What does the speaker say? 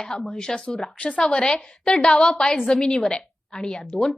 हा महिषासूर राक्षसावर आहे, तर डावा पाय जमिनीवर आहे आणि या दोन.